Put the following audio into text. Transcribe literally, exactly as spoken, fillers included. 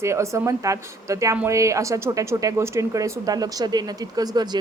असं म्हणतात. तर त्यामुळे अशा छोट्या छोट्या गोष्टींकडे सुद्धा लक्ष देणं तितकंच गरजेचं.